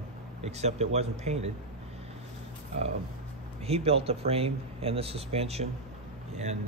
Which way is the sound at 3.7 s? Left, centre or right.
Centre.